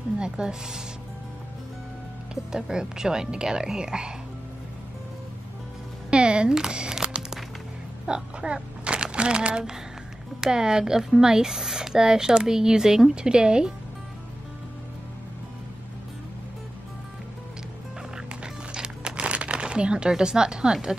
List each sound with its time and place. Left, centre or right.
0.2 s speech: centre
2.5 s speech: centre
6.0 s music: centre
8.1 s speech: right
8.8 s a sound: right
10.4 s speech: centre
18.1 s a sound: centre